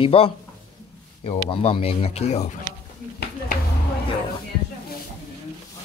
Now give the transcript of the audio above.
Hiba? Jó van, van még neki, jó van. Jó van.